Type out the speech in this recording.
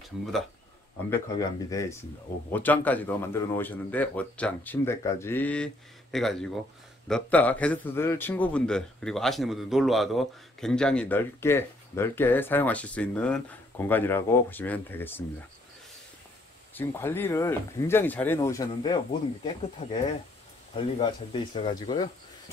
전부 다 완벽하게 완비되어 있습니다. 오, 옷장까지도 만들어 놓으셨는데 옷장, 침대까지 해가지고 넓다. 게스트들, 친구분들, 그리고 아시는 분들 놀러와도 굉장히 넓게 넓게 사용하실 수 있는 공간이라고 보시면 되겠습니다. 지금 관리를 굉장히 잘 해 놓으셨는데요. 모든 게 깨끗하게 관리가 잘 돼 있어 가지고요.